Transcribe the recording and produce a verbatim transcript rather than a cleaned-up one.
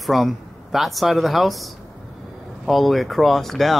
From that side of the house all the way across down.